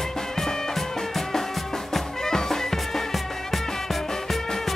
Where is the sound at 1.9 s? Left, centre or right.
Centre.